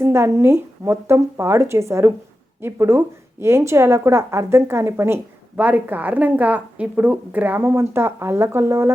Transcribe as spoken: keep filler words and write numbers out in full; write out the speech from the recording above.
దాన్ని మొత్తం పాడు చేశారు. ఇప్పుడు ఏం చేయాలో కూడా అర్థం కాని పని. వారి కారణంగా ఇప్పుడు గ్రామమంతా అల్లకల్లోల.